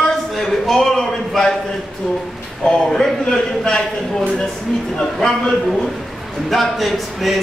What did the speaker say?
Thursday, we all are invited to our regular United Holiness meeting at Bramwell Booth, and that takes place